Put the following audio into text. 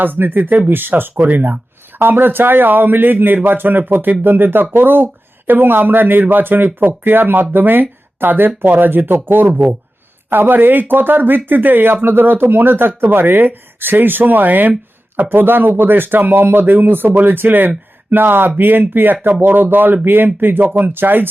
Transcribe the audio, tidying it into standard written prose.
রাজনীতিতে বিশ্বাস করি না। আমরা চাই আওয়ামী লীগ নির্বাচনে প্রতিদ্বন্দ্বিতা করুক এবং আমরা নির্বাচনী প্রক্রিয়ার মাধ্যমে তাদের পরাজিত করব। আবার এই কথার ভিত্তিতেই আপনাদের হয়তো মনে থাকতে পারে, সেই সময়ে প্রধান উপদেষ্টা মোহাম্মদ ইউনূসও বলেছিলেন, না, বিএনপি একটা বড় দল, বিএনপি যখন চাইছে।